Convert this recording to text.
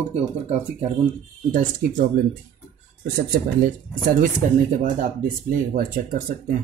के ऊपर काफ़ी कार्बन डस्ट की प्रॉब्लम थी, तो सबसे पहले सर्विस करने के बाद आप डिस्प्ले एक बार चेक कर सकते हैं।